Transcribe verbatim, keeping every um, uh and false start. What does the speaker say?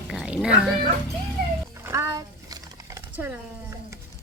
Kain na. At, charan!